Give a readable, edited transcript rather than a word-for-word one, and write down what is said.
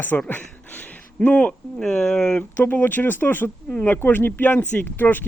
Ну, то було через те, що на кожній п'янці трошки.